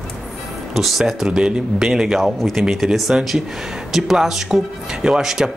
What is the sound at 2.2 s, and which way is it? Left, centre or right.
Speech, centre.